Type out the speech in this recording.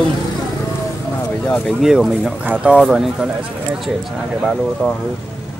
Mà bây giờ cái gear của mình nó khá to rồi nên có lẽ sẽ chuyển sang cái ba lô to hơn.